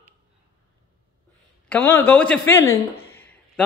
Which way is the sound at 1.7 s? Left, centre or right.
Centre.